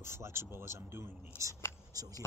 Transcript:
Flexible as I'm doing these. So here.